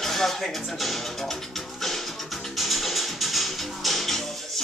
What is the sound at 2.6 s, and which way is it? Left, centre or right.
Music, centre.